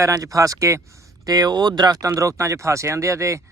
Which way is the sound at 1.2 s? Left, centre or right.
Right.